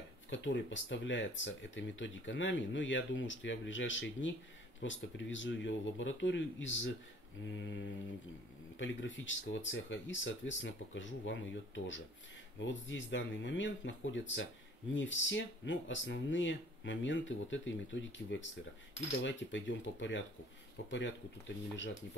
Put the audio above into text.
В которой поставляется эта методика нами, но я думаю, что я в ближайшие дни просто привезу ее в лабораторию из полиграфического цеха и, соответственно, покажу вам ее тоже. Вот здесь в данный момент находятся не все, но основные моменты вот этой методики Векслера. И давайте пойдем по порядку. По порядку тут они лежат не по